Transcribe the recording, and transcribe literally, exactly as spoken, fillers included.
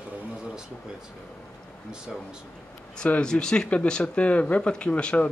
Вона зараз слухається в місцевому суді. Це зі всіх п'ятдесяти випадків лише.